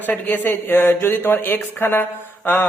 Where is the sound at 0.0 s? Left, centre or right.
Left.